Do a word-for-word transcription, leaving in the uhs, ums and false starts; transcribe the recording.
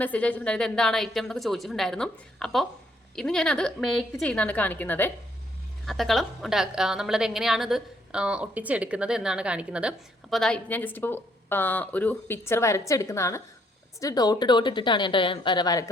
Message അയച്ചിട്ടുണ്ടായിരുന്നു, എന്താണ് item എന്നൊക്കെ ചോദിച്ചിട്ടുണ്ടായിരുന്നു. അപ്പോൾ ഇന്ന് ഞാനത് മേക്ക് ചെയ്യുന്നതാണ് കാണിക്കുന്നത്. അത്തക്കളം ഉണ്ടാ നമ്മളത് എങ്ങനെയാണിത് ഒട്ടിച്ചെടുക്കുന്നത് എന്നാണ് കാണിക്കുന്നത്. അപ്പോൾ അതാ ഞാൻ ജസ്റ്റ് ഇപ്പോൾ ഒരു പിക്ചർ വരച്ചെടുക്കുന്നതാണ്. Just dot dot ഇട്ടിട്ടാണ് ഞാൻ വരക്കുന്നത്.